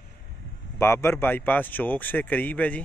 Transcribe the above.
Babar bypass चौक से करीब है जी।